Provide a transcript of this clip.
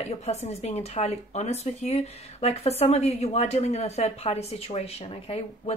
Your person is being entirely honest with you. Like for some of you, you are dealing in a third party situation, okay?